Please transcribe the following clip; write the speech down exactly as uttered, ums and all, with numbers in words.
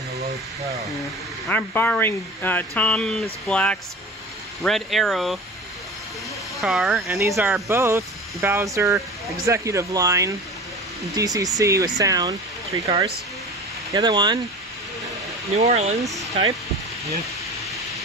Yeah. I'm borrowing uh, Thomas Black's Red Arrow car, and these are both Bowser Executive Line D C C with sound streetcars. The other one, New Orleans type. Yes.